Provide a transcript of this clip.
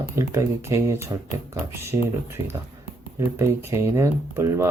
1 빼기 k의 절대값이 루트 2다. 1 빼기 k는 뿔마.